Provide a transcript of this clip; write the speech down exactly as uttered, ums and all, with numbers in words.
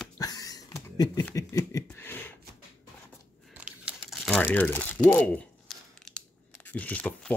Yeah, it might be. All right, here it is. Whoa! It's just a